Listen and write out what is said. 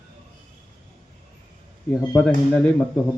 ಈ ಹಬ್ಬದ ಹಿನ್ನೆಲೆ ಮತ್ತು.